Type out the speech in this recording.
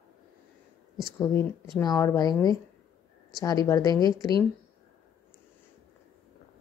इसको भी इसमें और भरेंगे, सारी भर देंगे क्रीम।